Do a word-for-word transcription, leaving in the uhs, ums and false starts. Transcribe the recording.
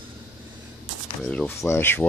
But it'll flash white.